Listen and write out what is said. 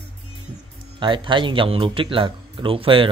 Đấy, thấy những dòng Neutrik là đủ phê rồi.